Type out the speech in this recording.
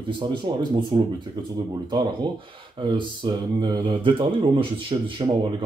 ის არის, რომ არის მოცულობითი ეგრეთ წოდებული ტარა, ხო? ეს დეტალი, რომელშიც შედის შემავალი.